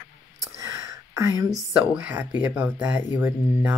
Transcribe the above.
I am so happy about that. You would not.